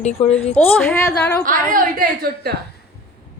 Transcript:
Ready করে দিচ্ছে। ও হ্যাঁ, দাঁড়াও। আরে ওইটা এচোরটা।